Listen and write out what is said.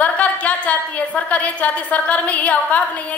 सरकार क्या चाहती है? सरकार ये चाहती है, सरकार में ये औकात नहीं है।